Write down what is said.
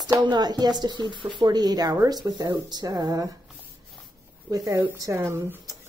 Still not, he has to feed for 48 hours without